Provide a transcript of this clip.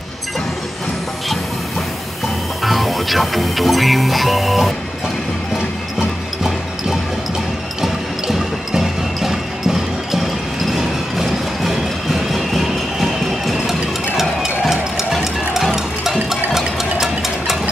Ahotsa.info.